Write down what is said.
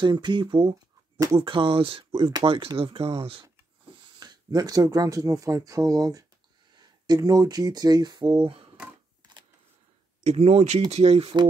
Same people, but with cars, but with bikes instead of cars. Next up, Grand Turismo 5 Prologue. Ignore GTA 4. Ignore GTA 4.